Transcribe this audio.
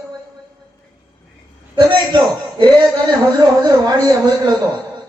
તમે કયો. એ તને હજરો હજરો વાડીએ મોકલ્યો તો.